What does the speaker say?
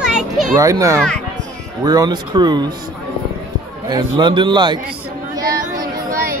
Right now, we're on this cruise, and London likes. Yeah, London likes.